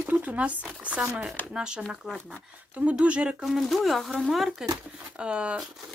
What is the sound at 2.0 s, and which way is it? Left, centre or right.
Speech, centre.